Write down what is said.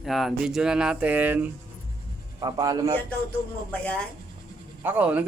Yan, video na natin. Papaalam na. Kuya Toto mo ba yan? Ako,